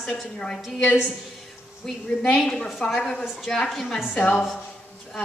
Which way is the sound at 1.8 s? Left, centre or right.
Centre.